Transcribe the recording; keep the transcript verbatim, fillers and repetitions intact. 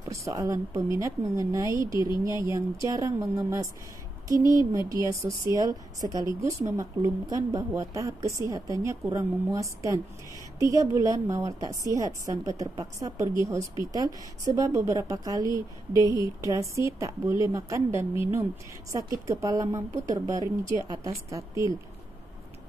Persoalan peminat mengenai dirinya yang jarang mengemas kini media sosial sekaligus memaklumkan bahawa tahap kesihatannya kurang memuaskan. Tiga bulan Mawar tak sihat sampai terpaksa pergi hospital sebab beberapa kali dehidrasi, tak boleh makan dan minum. Sakit kepala, mampu terbaring je atas katil.